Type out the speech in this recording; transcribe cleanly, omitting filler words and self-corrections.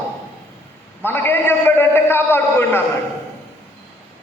మనకేం చెప్పాడంటే కాపాడుకోండి అన్నాడు.